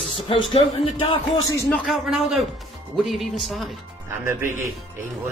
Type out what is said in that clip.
The post go and the dark horses knock out Ronaldo. Would he have even started? And the biggie, England.